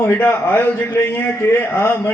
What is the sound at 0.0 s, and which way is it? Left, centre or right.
A man's voice, left.